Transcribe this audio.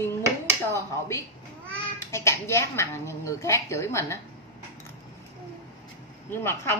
Muốn cho họ biết cái cảm giác mà người khác chửi mình á, nhưng mà không.